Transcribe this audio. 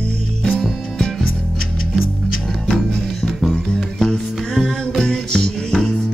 One of these now when she's.